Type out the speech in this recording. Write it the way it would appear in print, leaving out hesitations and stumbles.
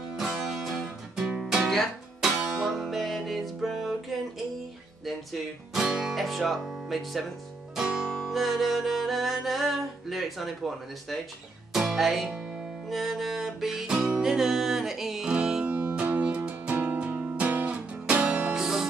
Again. One bed is broken, E. Then to F sharp, major seventh. Na na na na na. Lyrics aren't important at this stage. A, na na B, na na na E.